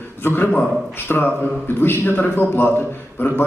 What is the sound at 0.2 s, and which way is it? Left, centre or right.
A man's voice, left.